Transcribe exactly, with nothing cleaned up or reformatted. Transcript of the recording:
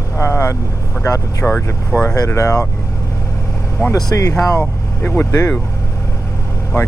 I forgot to charge it before I headed out and wanted to see how it would do. Like